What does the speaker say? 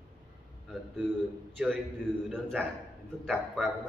Từ chơi từ đơn giản đến phức tạp qua.